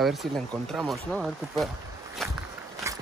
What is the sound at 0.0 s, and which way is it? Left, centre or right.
Speech, centre.